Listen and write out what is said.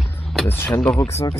Des Schender-Rucksacks.